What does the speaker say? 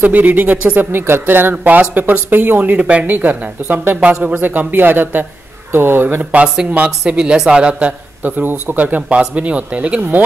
से भी रीडिंग अच्छे से अपनी करते रहना, पास पेपर्स पे ही ओनली डिपेंड नहीं करना है। तो sometime pass paper से कम भी आ जाता है, तो even passing marks से भी लेस आ जाता है, तो फिर उसको करके हम पास भी नहीं होते हैं। लेकिन।